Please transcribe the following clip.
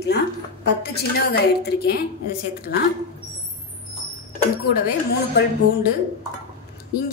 10 சின்ன வெங்காயம் எடுத்திருக்கேன், இதை சேர்த்துக்கலாம். இது கூடவே 3 பல் பூண்டு, இஞ்சி.